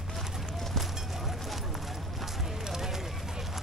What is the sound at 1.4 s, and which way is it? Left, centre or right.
Run, centre.